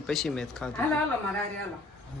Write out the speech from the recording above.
પછી મેં ખાધું. હાલો હાલો, મારા હારે હાલો.